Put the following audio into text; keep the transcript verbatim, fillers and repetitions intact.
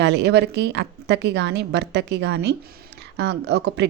ఎవరికి అత్తకి కానీ భర్తకి కానీ ఒక.